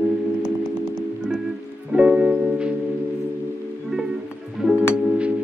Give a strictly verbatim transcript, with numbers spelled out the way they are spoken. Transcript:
(no speech)